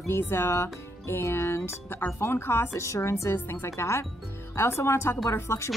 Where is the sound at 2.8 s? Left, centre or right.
Left.